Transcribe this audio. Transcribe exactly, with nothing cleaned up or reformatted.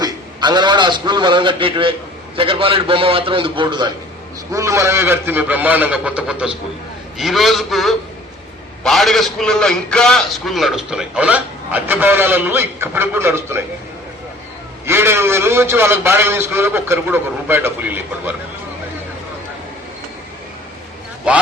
అంగన్వాడీ ఆ స్కూల్ మనం కట్టేటివే. చక్రపాణి బొమ్మ మాత్రం ఉంది బోర్డు దానికి. స్కూళ్ళు మనమే కడితే మీ బ్రహ్మాండంగా కొత్త కొత్త స్కూల్. ఈ రోజుకు బాడిగ స్కూళ్ళల్లో ఇంకా స్కూళ్ళు నడుస్తున్నాయి, అవునా? అద్దె భవనాలలో ఇప్పటికి కూడా నడుస్తున్నాయి. ఏడెనిమిది నెలల నుంచి వాళ్ళకి బాడిగ తీసుకునే వాళ్ళకి ఒక్కరు కూడా ఒక రూపాయి డబ్బులు ఇవ్వలే ఇప్పటి వరకు.